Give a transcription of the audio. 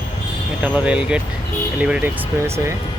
এটা হলো rail gate, elevated expressway.